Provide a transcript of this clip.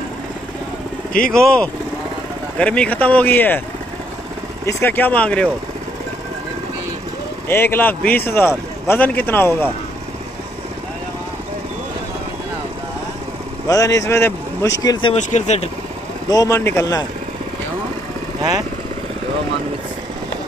ठीक हो? गर्मी ख़त्म हो गई है। इसका क्या मांग रहे हो? 1,20,000। वज़न कितना होगा? वज़न इसमें से मुश्किल से मुश्किल से 2 मन निकलना है। हैं? 2 मन।